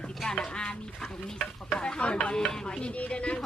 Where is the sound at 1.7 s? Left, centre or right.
Left.